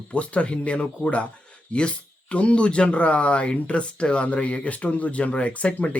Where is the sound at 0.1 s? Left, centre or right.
Left.